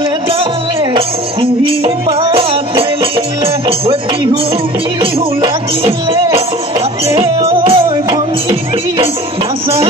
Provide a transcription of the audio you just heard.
ডালে কুঁহি পাত মেলিলে, ঐ বিহু বিহু লাগিলে তাতে ঐ ভনীটি নাচা।